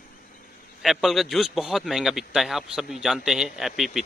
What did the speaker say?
Apple का juice बहुत महंगा बिकता है, आप सभी जानते हैं। एप्पल।